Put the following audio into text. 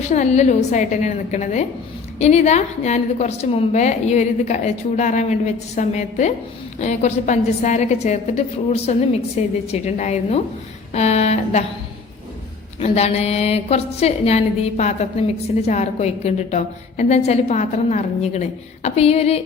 പക്ഷെ നല്ല ലൂസായിട്ട് തന്നെയാണ് നിൽക്കുന്നത്. ഇനി ഇതാ ഞാനിത് കുറച്ച് മുമ്പേ ഈ ഒരു ഇത് ചൂടാറാൻ വേണ്ടി വെച്ച സമയത്ത് കുറച്ച് പഞ്ചസാരയൊക്കെ ചേർത്തിട്ട് ഫ്രൂട്ട്സ് ഒന്ന് മിക്സ് ചെയ്ത് വെച്ചിട്ടുണ്ടായിരുന്നു. ഇതാ എന്താണ് കുറച്ച് ഞാനിത് ഈ പാത്രത്തിന് മിക്സിന്റെ ജാറ് കൊയ്ക്കുന്നുണ്ട് കേട്ടോ. എന്താ വെച്ചാൽ പാത്രം നിറഞ്ഞിക്കണ്. അപ്പോൾ ഈ ഒരു